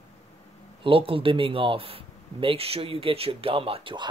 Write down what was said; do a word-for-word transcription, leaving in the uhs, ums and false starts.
Local dimming off. Make sure you get your gamma to high.